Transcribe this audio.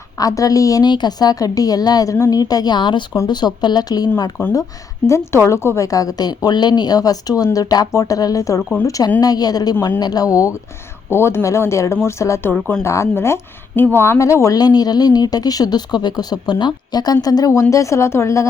ಅದರಲ್ಲಿ ಏನೇ ಕಸ ಕಡ್ಡಿ ಎಲ್ಲ ಇದ್ರೂ ನೀಟಾಗಿ ಆರಿಸ್ಕೊಂಡು ಸೊಪ್ಪೆಲ್ಲ ಕ್ಲೀನ್ ಮಾಡಿಕೊಂಡು then ತೊಳ್ಕೊಬೇಕಾಗುತ್ತೆ. ಒಳ್ಳೆ ಫಸ್ಟು ಒಂದು ಟ್ಯಾಪ್ ವಾಟರಲ್ಲಿ ತೊಳ್ಕೊಂಡು ಚೆನ್ನಾಗಿ ಅದರಲ್ಲಿ ಮಣ್ಣೆಲ್ಲ ಹೋದ್ಮೇಲೆ ಒಂದು 2-3 ಸಲ ತೊಳ್ಕೊಂಡಾದಮೇಲೆ ನೀವು ಆಮೇಲೆ ಒಳ್ಳೆ ನೀರಲ್ಲಿ ನೀಟಾಗಿ ಶುದ್ಧಿಸ್ಕೋಬೇಕು ಸೊಪ್ಪನ್ನು. ಯಾಕಂತಂದರೆ ಒಂದೇ ಸಲ ತೊಳೆದಾಗ.